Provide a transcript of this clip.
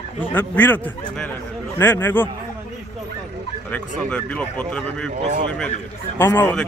Ne, birate? Ne. Ne, nego? Rekao sam da je bilo potrebe, mi bi pozvali medije. Pa malo. Ovde.